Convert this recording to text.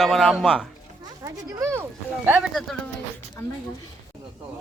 আমার আম্মা।